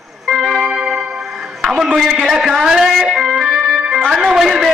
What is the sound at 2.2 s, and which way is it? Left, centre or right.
Speech, centre.